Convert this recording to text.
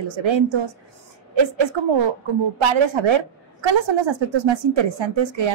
Los eventos. Es como padre saber cuáles son los aspectos más interesantes que